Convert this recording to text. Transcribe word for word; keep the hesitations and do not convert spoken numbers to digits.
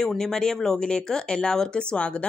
ഉണ്ണിമരിയ വ്ലോഗിലേക്ക് എല്ലാവർക്കും സ്വാഗതം.